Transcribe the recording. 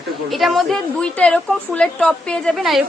এটার মধ্যে দুইটা এরকম ফুলের টপ পেয়ে যাবেন আর।